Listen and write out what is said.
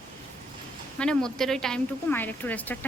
মানে মধ্যের ওই টাইমটুকু মায়ের একটু রেস্টের।